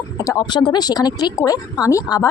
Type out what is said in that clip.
একটা অপশান দেবে, সেখানে ক্লিক করে আমি আবার।